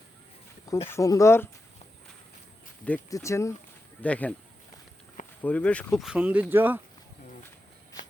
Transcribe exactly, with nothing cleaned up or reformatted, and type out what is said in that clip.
খুব সুন্দর দেখতেছেন, দেখেন পরিবেশ খুব সৌন্দর্য।